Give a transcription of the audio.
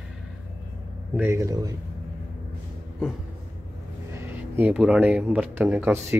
देख लो भाई, ये पुराने बर्तन है, कांसी।